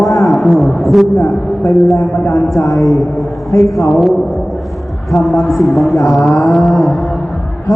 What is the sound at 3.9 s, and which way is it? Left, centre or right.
Mantra, centre.